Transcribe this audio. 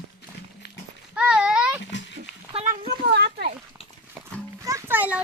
Oi, kholang ko bo apai. Ka chai lo.